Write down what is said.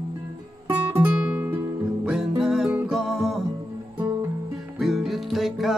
When I'm gone, will you take